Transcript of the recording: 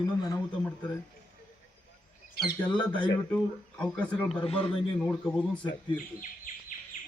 ಇನ್ನೊಂದು ಅನಾಹುತ ಮಾಡ್ತಾರೆ. ಅದಕ್ಕೆಲ್ಲ ದಯವಿಟ್ಟು ಅವಕಾಶಗಳು ಬರಬಾರ್ದಂಗೆ ನೋಡ್ಕೋಬೋದು, ಒಂದು ಶಕ್ತಿ ಇರ್ತದೆ.